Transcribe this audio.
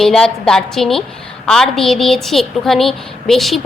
এলাচ, দারচিনি, আর দিয়ে দিয়েছি একটুখানি বেশি।